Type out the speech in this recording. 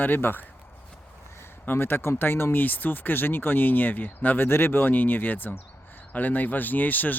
Na rybach. Mamy taką tajną miejscówkę, że nikt o niej nie wie. Nawet ryby o niej nie wiedzą. Ale najważniejsze,